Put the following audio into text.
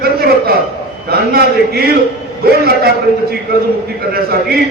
कर्ज भरतात त्यांना देखील 2 लाखापर्यंतची कर्जमुक्ती करण्यासाठी.